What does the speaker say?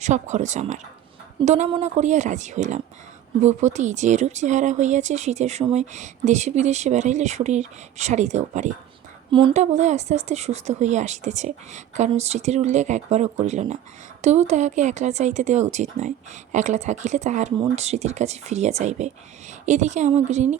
সব খরচ আমার। দোনামোনা করিয়া রাজি হইলাম। ভূপতি যেরূপ চেহারা হইয়াছে, শীতের সময় দেশে বিদেশে বেড়াইলে শরীর সারিতেও পারে। মনটা বোধহয় আস্তে আস্তে সুস্থ হইয়া আসিতেছে, কারণ স্মৃতির উল্লেখ একবারও করিল না। তবু তাহাকে একলা যাইতে দেওয়া উচিত নয়, একলা থাকিলে তাহার মন স্মৃতির কাছে ফিরিয়া যাইবে। এদিকে আমার গৃহিণী।